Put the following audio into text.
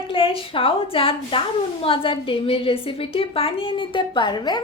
সহজ আর দারুণ মজার ডিমের রেসিপিটি বানিয়ে নিতে পারবে।